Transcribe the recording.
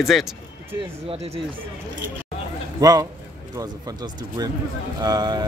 Is it? It is what it is. Well, it was a fantastic win.